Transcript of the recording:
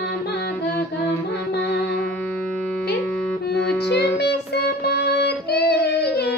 मा ग ग म मा। फिर मुझ में समा के।